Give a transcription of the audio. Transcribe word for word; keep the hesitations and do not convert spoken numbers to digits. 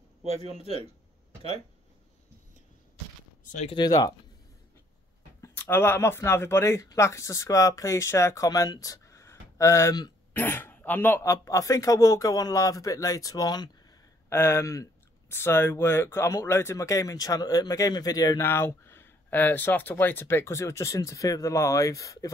Whatever you want to do. Okay? So you can do that. Alright, I'm off now, everybody. Like and subscribe, please share, comment. Um, I'm not. I, I think I will go on live a bit later on. Um, so uh, I'm uploading my gaming channel, uh, my gaming video now. Uh, so I have to wait a bit because it will just interfere with the live if.